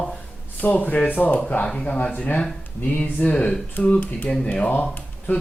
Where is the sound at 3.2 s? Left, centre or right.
Left.